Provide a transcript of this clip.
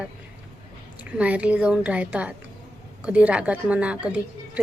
माहेरली जाऊन राहतात, कधी रागात म्हणा, कधी.